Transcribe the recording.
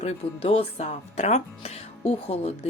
Рибу до завтра у холодильник.